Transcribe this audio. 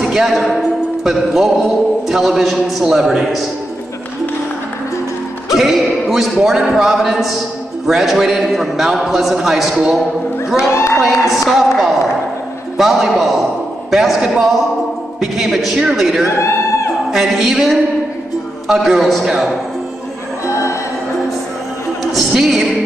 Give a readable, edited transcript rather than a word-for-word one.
Together, but local television celebrities. Kate, who was born in Providence, graduated from Mount Pleasant High School, grew up playing softball, volleyball, basketball, became a cheerleader, and even a Girl Scout. Steve,